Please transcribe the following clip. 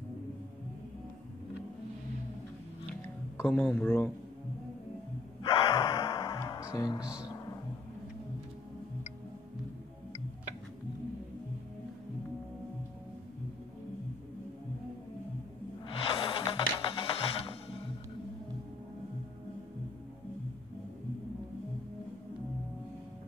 Come on, bro. Thanks.